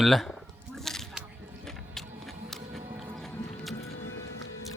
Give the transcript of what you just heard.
Bismillah.